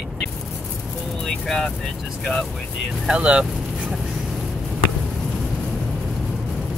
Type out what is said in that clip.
Holy crap, it just got windy. And hello.